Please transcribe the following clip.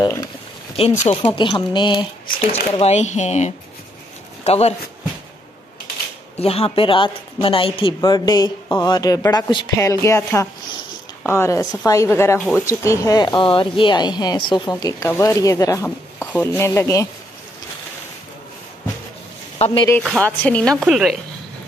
इन सोफ़ों के हमने स्टिच करवाए हैं कवर। यहाँ पे रात मनाई थी बर्थडे और बड़ा कुछ फैल गया था और सफाई वगैरह हो चुकी है। और ये आए हैं सोफ़ों के कवर, ये ज़रा हम खोलने लगे। अब मेरे एक हाथ से नहीं ना खुल रहे।